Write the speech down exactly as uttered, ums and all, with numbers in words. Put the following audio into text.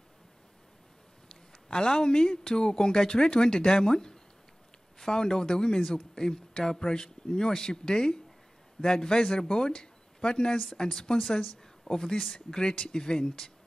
Allow me to congratulate Wendy Diamond, founder of the Women's Entrepreneurship Day, the advisory board, partners, and sponsors of this great event.